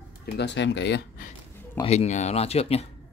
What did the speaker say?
Chúng ta xem cái ngoại hình loa trước nhé.